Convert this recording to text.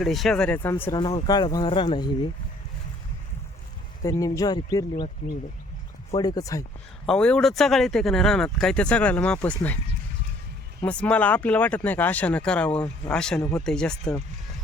इकडे शेजाऱ्याचं आमचं रान काळं भांगर राहणार ही बी. त्यांनी ज्वारी पेरली वाटते, एवढं पडेकच आहे. अहो एवढं चगाळ येते का नाही रानात, काय त्या चगाळाला मापच नाही. मग मला आपल्याला वाटत नाही का आशानं करावं, आशानं होतंय जास्त.